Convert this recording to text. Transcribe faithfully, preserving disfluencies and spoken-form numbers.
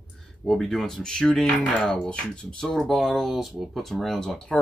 We'll be doing some shooting. Uh, we'll shoot some soda bottles. We'll put some rounds on target.